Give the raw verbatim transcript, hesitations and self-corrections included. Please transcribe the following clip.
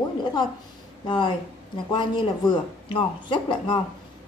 Nữa thôi. Rồi là coi như là vừa, ngon, rất là ngon.